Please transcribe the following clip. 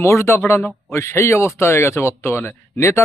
মোষ দাবড়ানো, ওই সেই অবস্থা হয়ে গেছে বর্তমানে। নেতা।